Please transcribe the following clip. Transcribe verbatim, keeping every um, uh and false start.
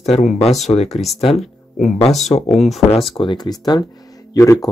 Un vaso de cristal, un vaso o un frasco de cristal. Yo recomiendo.